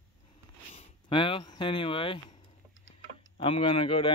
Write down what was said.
Well, anyway, I'm gonna go down.